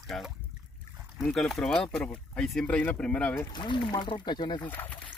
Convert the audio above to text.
Nunca lo he probado, pero ahí siempre hay una primera vez. No, mal roncachón esos.